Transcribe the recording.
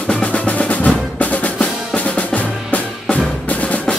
(no speech)